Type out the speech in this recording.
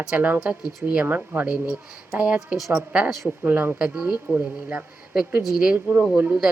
কাঁচা লঙ্কা কিছুই আমার ঘরে নেই, তাই আজকে সবটা শুকনো লঙ্কা দিয়েই করে নিলাম। তো একটু জিরের গুঁড়ো, হলুদ।